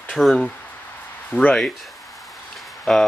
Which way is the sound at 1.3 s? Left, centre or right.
Centre.